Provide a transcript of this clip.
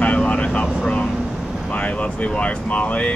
Had a lot of help from my lovely wife, Molly.